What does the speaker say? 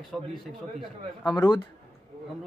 120, 130 रुपए। अमरूद? अमरूद।